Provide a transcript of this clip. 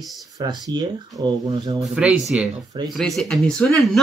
Frasier, o no sé cómo se Frasier. O Frasier. Frasier. Me suena el